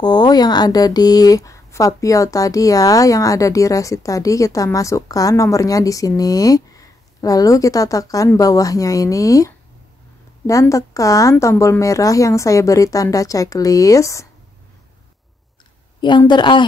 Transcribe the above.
yang ada di Fapiao tadi ya, yang ada di resit tadi, kita masukkan nomornya di sini. Lalu kita tekan bawahnya ini dan tekan tombol merah yang saya beri tanda checklist. Yang terakhir.